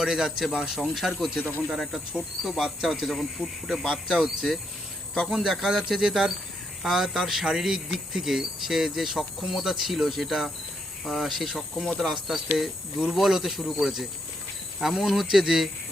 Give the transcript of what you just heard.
যাচ্ছে বা সংসার করছে, তখন তার একটা ছোট্ট বাচ্চা হচ্ছে, যখন ফুটফুটে বাচ্চা হচ্ছে, তখন দেখা যাচ্ছে যে তার শারীরিক দিক থেকে সে যে সক্ষমতা ছিল সেটা সেই সক্ষমতা আস্তে আস্তে দুর্বল হতে শুরু করেছে। এমন হচ্ছে যে।